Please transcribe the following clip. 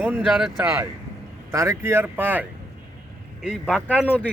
মন যারে চায় তারে কি আর পায়? এই বাঁকা নদী।